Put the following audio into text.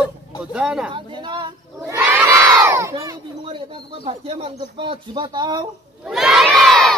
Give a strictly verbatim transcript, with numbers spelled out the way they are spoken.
Hosanna. Hosanna. Bimungar eba kepa patia manggepa cuba tahu.